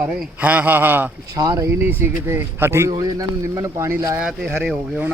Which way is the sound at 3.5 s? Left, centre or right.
Right.